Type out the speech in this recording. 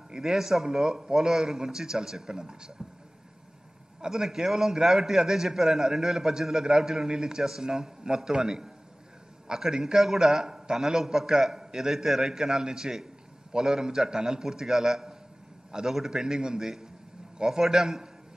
ఇదే సభలో పోలవరం గురించి చాలా చెప్పాను అధ్యక్ష. అతను కేవలం గ్రావిటీ అదే చెప్పారు ఆయన, 2018లో గ్రావిటీలో నీళ్ళు ఇచ్చేస్తున్నాం మొత్తం అని. అక్కడ ఇంకా కూడా టనల్ ఒక పక్క ఏదైతే రైట్ కెనాల్ నుంచి పోలవరం నుంచి ఆ టనల్ పూర్తి కాల, అదొకటి పెండింగ్ ఉంది. Coffer dam.